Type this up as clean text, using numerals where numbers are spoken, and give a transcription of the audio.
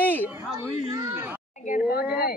हाँ।